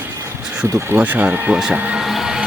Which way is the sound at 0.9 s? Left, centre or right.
Right.